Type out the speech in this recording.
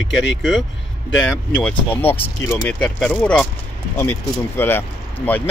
Kerékő, de 80 max km per óra, amit tudunk vele majd.